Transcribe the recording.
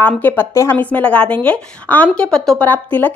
आम के पत्ते हम इसमें लगा देंगे। आम के पत्तों पर आप तिलक